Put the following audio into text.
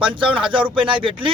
55,000 रुपये नाही भेटली.